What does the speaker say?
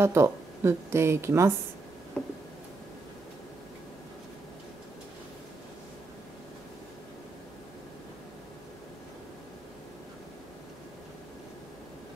と塗っていきます。